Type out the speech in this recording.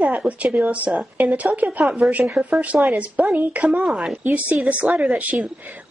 That with Chibiusa. In the Tokyopop version, her first line is, "Bunny, come on." You see this letter that she